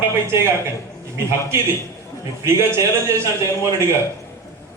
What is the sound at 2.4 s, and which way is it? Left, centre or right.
Speech, right.